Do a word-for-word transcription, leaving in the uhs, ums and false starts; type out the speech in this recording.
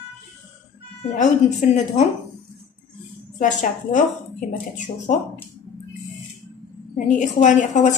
نعاود نفندهم في la chapelure كما كتشوفوا. يعني اخواني اخواتي.